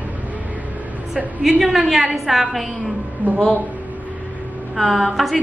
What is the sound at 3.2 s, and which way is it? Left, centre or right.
Speech, right.